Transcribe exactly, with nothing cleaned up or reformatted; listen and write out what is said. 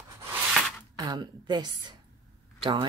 um, this die.